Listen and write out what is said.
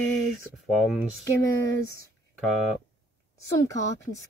Flans, skimmers, carp, some carp and